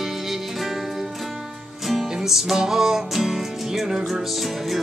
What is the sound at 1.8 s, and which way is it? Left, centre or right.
Music, centre.